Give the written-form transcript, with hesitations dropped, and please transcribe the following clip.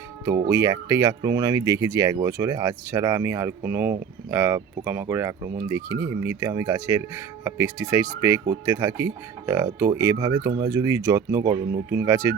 তো ওই একটাই আক্রমণ আমি দেখেছি এক বছরে, আজ ছাড়া আমি আর কোনো পোকামাকড়ের আক্রমণ দেখিনি। এমনিতে আমি গাছের পেস্টিসাইড স্প্রে করতে থাকি। তো এভাবে তোমরা যদি যত্ন করো নতুন গাছের।